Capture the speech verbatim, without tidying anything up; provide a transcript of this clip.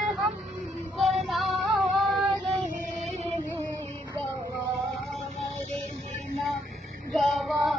हम बना रहे हैं, गवाह रहना गवाह।